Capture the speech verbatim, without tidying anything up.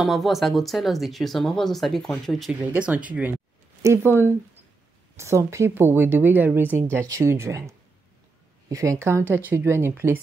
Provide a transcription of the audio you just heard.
Some of us, I go tell us the truth. Some of us don't sabi control children. You get some children. Even some people with the way they're raising their children. If you encounter children in places